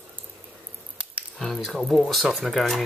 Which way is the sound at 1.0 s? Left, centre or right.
Right.